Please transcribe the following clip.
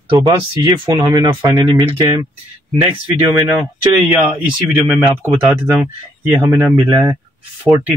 तो बस ये फ़ोन हमें ना फाइनली मिल गए हैं। नेक्स्ट वीडियो में ना, चलिए या इसी वीडियो में मैं आपको बता देता हूँ, ये हमें ना मिला है 40।